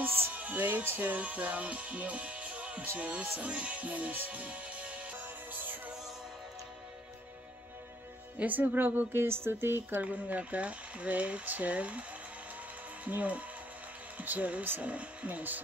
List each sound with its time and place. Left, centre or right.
0.0 s music: right
0.3 s music: right
8.4 s speech: right
10.0 s speech: right
13.0 s speech: right